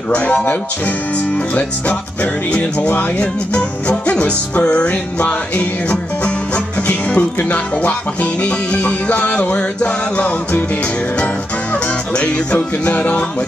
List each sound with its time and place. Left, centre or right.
0.1 s speech: left
2.5 s speech: left
11.7 s music: left